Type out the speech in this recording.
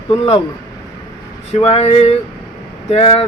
लावणं. शिवाय त्या.